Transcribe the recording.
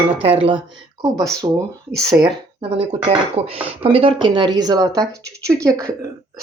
Натерла ковбасу і сир на велику терку. Помідорки нарізала так, чуть-чуть як.